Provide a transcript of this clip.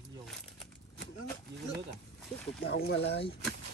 Vô. Dưới cái nước à. Tiếp tục nhậu mà lại.